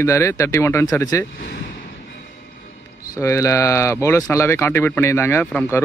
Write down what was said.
இருந்தார் 31 ரன்ஸ் அடிச்சு. ஸோ இதில் பவுலர்ஸ் நல்லாவே கான்ட்ரிபியூட் பண்ணியிருந்தாங்க ஃப்ரம் கரூர்.